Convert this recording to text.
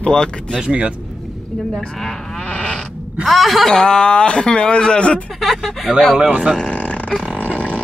Plakati. Daj žmigat. Idem desno. Aaaa, nemoj zezati. Levo, levo sad.